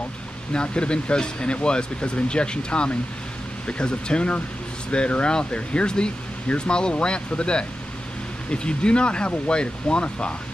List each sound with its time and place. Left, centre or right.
0.5 s speech: left